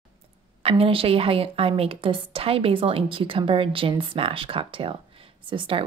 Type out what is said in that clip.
I'm going to show you how I make this Thai basil and cucumber gin smash cocktail. So start